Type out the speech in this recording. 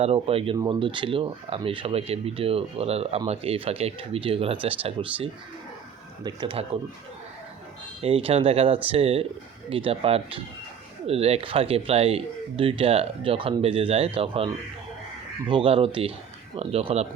আরও কয়েকজন বন্ধু ছিল। আমি সবাইকে ভিডিও করার, আমাকে এই ফাঁকে একটু ভিডিও করার চেষ্টা করছি, দেখতে থাকুন। এইখানে দেখা যাচ্ছে গীতা পাঠ এক ফাঁকে প্রায় 2টা যখন বেজে যায় তখন ভোগারতি, যখন।